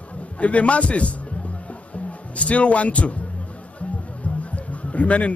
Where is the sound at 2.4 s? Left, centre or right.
Left.